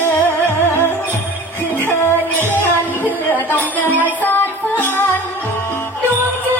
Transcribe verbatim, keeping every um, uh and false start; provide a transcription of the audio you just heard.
คือเธอนิรันดร์เพื่อต้องการสานฝัน ดวงใจ